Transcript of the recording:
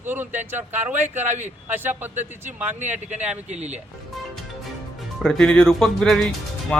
करून त्यांच्यावर कारवाई करावी, अशा पद्धतीची मागणी या ठिकाणी आम्ही केलेली आहे. प्रतिनिधी रूपक बिरारी.